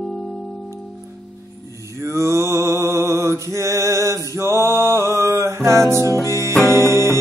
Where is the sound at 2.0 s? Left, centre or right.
Right.